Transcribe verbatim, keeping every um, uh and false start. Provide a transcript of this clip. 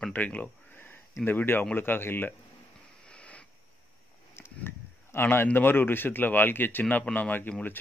பண்ணுறீங்களோ, இந்த வீடியோ அவங்களுக்காக இல்லை. ஆனால் இந்த மாதிரி ஒரு விஷயத்தில் வாழ்க்கையை சின்ன பண்ணமாக்கி முழிச்சு.